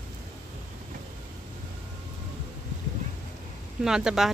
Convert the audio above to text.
ᱱᱚᱣᱟ ᱫᱚ ᱵᱟᱦᱨᱮ᱾